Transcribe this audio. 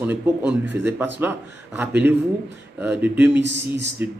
Époque, on ne lui faisait pas cela. Rappelez-vous de 2006, de